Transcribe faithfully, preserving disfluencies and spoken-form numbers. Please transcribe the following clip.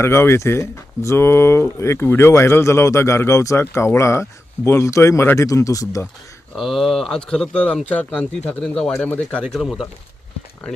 गारगाव येथे जो एक व्हिडिओ व्हायरल झाला होता, गारगावचा कावळा बोलतोय मराठीतून तो सुद्धा. अ, आज खरं तर आमच्या क्रांती ठाकरेंचा वाड्यामध्ये कार्यक्रम होता. आणि.